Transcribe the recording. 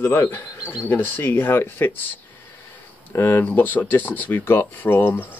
The boat. We're going to see how it fits and what sort of distance we've got from